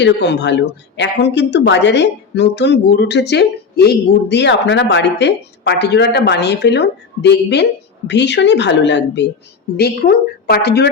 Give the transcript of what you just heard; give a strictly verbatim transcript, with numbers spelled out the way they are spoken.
সেরকম ভালো। এখন কিন্তু বাজারে নতুন গুড় উঠেছে, এই গুড় দিয়ে আপনারা বাড়িতে পাটিজোড়াটা বানিয়ে ফেলুন, দেখবেন ভীষণই ভালো লাগবে। দেখুন পাটিজোড়া।